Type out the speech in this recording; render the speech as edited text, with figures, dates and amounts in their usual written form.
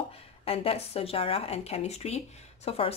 and that's Sejarah and Chemistry. So for